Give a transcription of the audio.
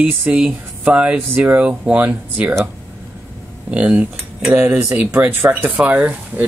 DC5010, and that is a bridge rectifier.